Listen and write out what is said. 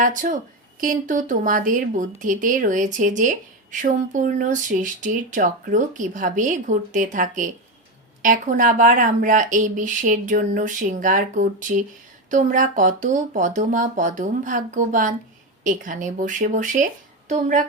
আছো, কিন্তু তোমাদের বুদ্ধিতে রয়েছে যে সম্পূর্ণ সৃষ্টির চক্র কিভাবে ঘুরতে থাকে। এখন আবার আমরা এই বিশ্বের জন্য শৃঙ্গার করছি। তোমরা কত পদমা পদম ভাগ্যবান। এখানে বসে বসে তোমরা।